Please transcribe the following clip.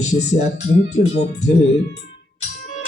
এসেছে 1 মিনিটের মধ্যে।